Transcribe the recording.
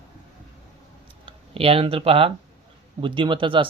यानंतर पहा, बुद्धिमत्ताचा.